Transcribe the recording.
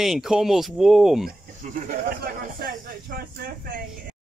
Cornwall's warm. Yeah, that's what everyone says. Like, try surfing.